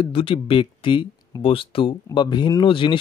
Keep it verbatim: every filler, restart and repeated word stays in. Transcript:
দুটি ব্যক্তি, বস্তু বা ভিন্ন জিনিস।